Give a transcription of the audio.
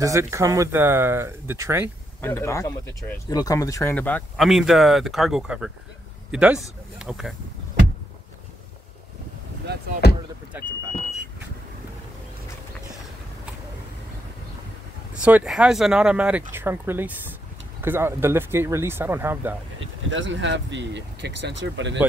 Does it come with the tray on the back? It'll come with the tray as well. It'll come with the tray on the back? I mean the cargo cover. Yep. It does? Yep. Okay. So that's all part of the protection package. So it has an automatic trunk release? Because the liftgate release, I don't have that. It doesn't have the kick sensor, but it is